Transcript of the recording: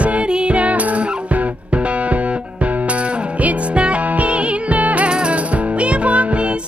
It's not enough. We've walked these